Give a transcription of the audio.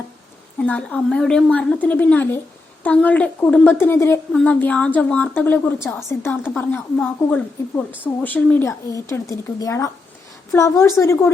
എന്നാൽ അമ്മയുടെ മരണത്തിന് പിന്നാലെ തങ്ങളുടെ കുടുംബത്തിനെതിരെ വന്ന വ്യാജ വാർത്തകളെക്കുറിച്ച് സിദ്ധാർത്ഥ് പറഞ്ഞ വാക്കുകളും ഇപ്പോൾ സോഷ്യൽ മീഡിയ ഏറ്റെടുത്തിരിക്കുകയാണ്. ഫ്ലവേഴ്സ് 1 കോടി.